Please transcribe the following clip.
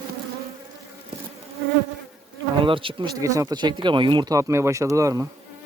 Analar çıkmıştı. Geçen hafta çektik ama yumurta atmaya başladılar mı?